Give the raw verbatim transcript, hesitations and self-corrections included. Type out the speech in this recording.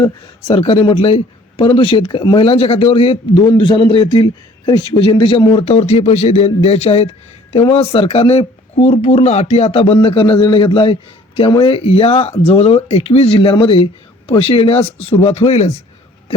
सरकारने म्हटलं आहे. परंतु शेतक महिलांच्या खात्यावर हे दोन दिवसानंतर येतील, कारण शिवजयंतीच्या मुहूर्तावरती हे पैसे दे द्यायचे आहेत. तेव्हा सरकारने पूर्ण अटी आता बंद करण्याचा निर्णय घेतला आहे. त्यामुळे या जवळजवळ एकवीस जिल्ह्यांमध्ये पैसे येण्यास सुरुवात होईलच.